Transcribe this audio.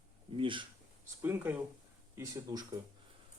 Між спинкою і сідушкою.